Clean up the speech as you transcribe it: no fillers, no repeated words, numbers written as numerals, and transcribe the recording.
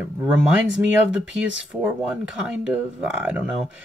It reminds me of the PS4 one, kind of. I don't know.